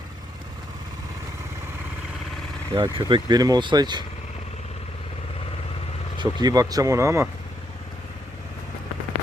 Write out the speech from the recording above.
Ya köpek benim olsa hiç çok iyi bakacağım ona ama.